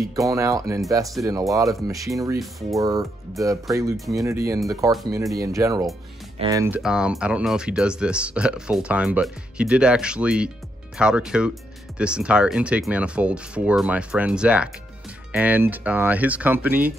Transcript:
Gone out and invested in a lot of machinery for the Prelude community and the car community in general. And I don't know if he does this full time, but he did actually powder coat this entire intake manifold for my friend Zach. And his company